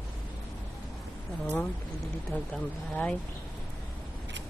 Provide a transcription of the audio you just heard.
Ito, pwede dito ang tambay.